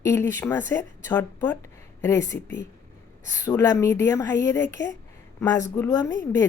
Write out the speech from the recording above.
ইলিশ মাছের ঝটপট রেসিপি। চুলা মিডিয়াম হাইয়ে রেখে মাছগুলো আমি ভেজে।